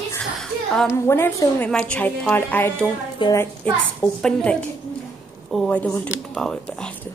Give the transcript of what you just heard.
When I film with my tripod, I don't feel like it's open. Like, oh, I don't want to talk about it, but I have to.